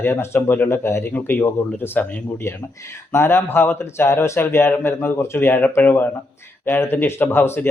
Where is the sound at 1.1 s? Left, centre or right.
Left.